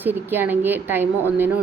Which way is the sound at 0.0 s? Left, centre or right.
Centre.